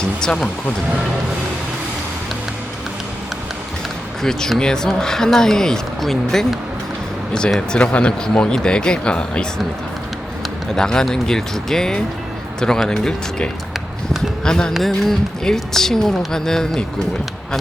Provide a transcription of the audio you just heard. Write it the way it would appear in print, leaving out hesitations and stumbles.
진짜 많거든요. 그 중에서 하나의 입구인데 이제 들어가는 구멍이 4개가 있습니다. 나가는 길 2개, 들어가는 길 2개. 하나는 1층으로 가는 입구고요.